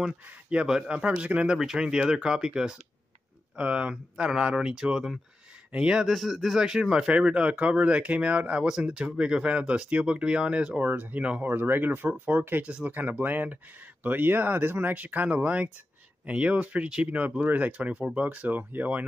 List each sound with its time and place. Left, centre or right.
0.0 s speech: centre
11.4 s speech: right